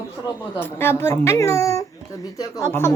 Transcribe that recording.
풀어보자 뭔가. 여러분 안녕. 저 밑에 거. 밥.